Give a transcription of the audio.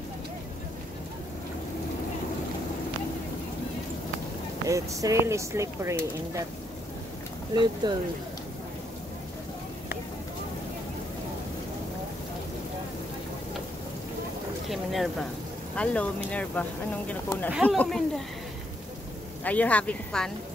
It's really slippery in that little. Okay, Minerva. Hello, Minerva. Anong ginakuna? Hello, Minda. Are you having fun?